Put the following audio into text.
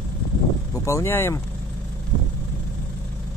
Выполняем.